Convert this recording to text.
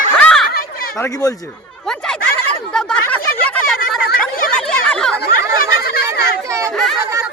তারা কি বলছে? পঞ্চায়েত দরখাস্ত দিয়ে গেছে, তারা ছবি তুলে নিয়ে গেল।